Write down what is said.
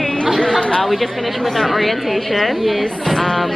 We just finished with our orientation. Yes.